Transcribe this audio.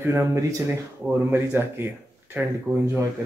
क्यों ना मरी चलें और मरी जाके ठंड को एंजॉय करें।